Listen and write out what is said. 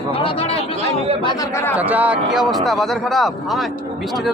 চাচা, কি অবস্থা? বাজার খারাপ? বৃষ্টিতে।